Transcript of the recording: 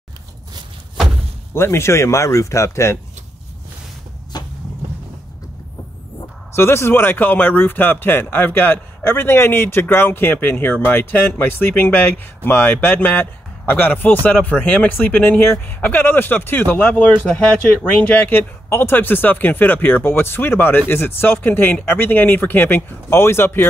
Let me show you my rooftop tent. So this is what I call my rooftop tent. I've got everything I need to ground camp in here. My tent, my sleeping bag, my bed mat. I've got a full setup for hammock sleeping in here. I've got other stuff too, the levelers, the hatchet, rain jacket, all types of stuff can fit up here. But what's sweet about it is it's self-contained, everything I need for camping, always up here.